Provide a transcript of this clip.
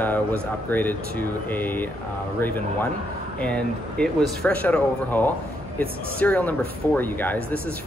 Was upgraded to a Rayven 1, and it was fresh out of overhaul. It's serial number 4, you guys. This is